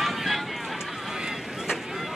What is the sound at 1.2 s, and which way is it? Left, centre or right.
Boat, centre.